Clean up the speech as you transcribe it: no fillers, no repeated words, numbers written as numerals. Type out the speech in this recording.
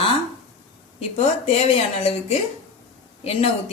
இப்போ தேவையான அளவுக்கு எண்ணெய் ஊற்றி.